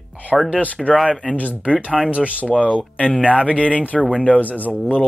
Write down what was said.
Hard disk drive and just boot times are slow, and navigating through Windows is a little